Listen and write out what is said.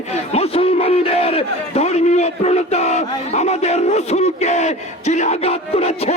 মুসলমানদের ধর্মীয় প্রণেতা আমাদের রসুলকে যিনি আঘাত করেছে।